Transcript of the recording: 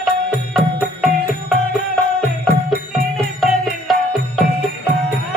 திருமகளாய் நினைத்ததெல்லாம்.